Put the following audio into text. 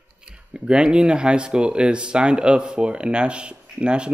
Grant Union High School is signed up for a national